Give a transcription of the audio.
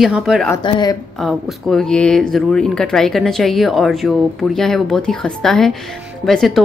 यहाँ पर आता है उसको ये ज़रूर इनका ट्राई करना चाहिए। और जो पूड़ियाँ हैं वो बहुत ही ख़स्ता हैं। वैसे तो।